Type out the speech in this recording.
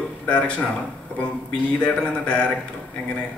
ഡയറക്ഷനാണ്. അപ്പം വിനീതേട്ടൻ എന്ന ഡയറക്ടർ എങ്ങനെ?